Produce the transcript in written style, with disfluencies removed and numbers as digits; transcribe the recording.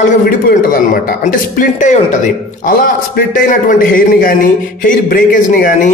విడిపోయి ఉంటుంది అనమాట. అంటే స్ప్లిట్ అయి ఉంటుంది. అలా స్ప్లిట్ అయినటువంటి హెయిర్ని కానీ హెయిర్ బ్రేకేజ్ని కానీ.